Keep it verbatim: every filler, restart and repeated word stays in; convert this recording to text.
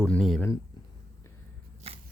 รุ่นนี้มัน